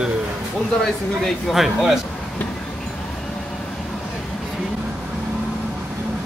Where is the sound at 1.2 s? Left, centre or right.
Centre.